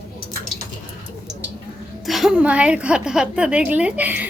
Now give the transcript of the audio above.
তো মায়ের কথাবার্তা দেখলে।